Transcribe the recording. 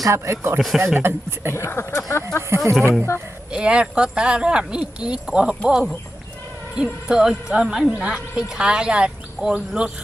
খাবে করতে লাগছে। এর কথা আর আমি কি কব, কিন্তু ওই তো আমার নাতি খায় আর করলো।